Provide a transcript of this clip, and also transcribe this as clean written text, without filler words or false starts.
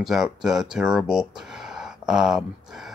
Out terrible.